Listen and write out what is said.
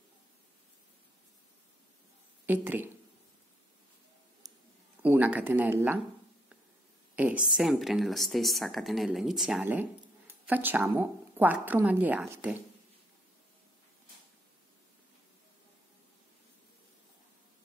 E 3. Una catenella e sempre nella stessa catenella iniziale facciamo 4 maglie alte.